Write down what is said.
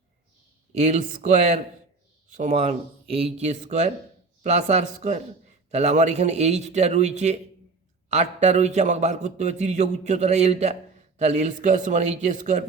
এল square সমান h square plus r square। তাহলে আমার এখানে এইচটা রয়েছে, আরটা রয়েছে, আমাকে বার করতে হবে তির্যক উচ্চতাটা এলটা। তাহলে এল স্কোয়ার সমান এইচ স্কোয়ার।